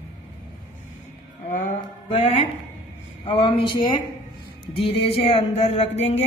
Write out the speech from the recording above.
गया है। अब हम इसे धीरे से अंदर रख देंगे।